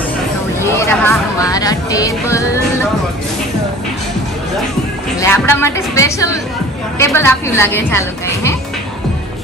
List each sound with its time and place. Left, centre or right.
0.7 s speech: centre
5.2 s a woman's voice: centre